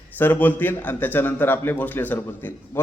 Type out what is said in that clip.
Sir बोलतील आणि त्याच्यानंतर आपले भोसले सर बोलतील.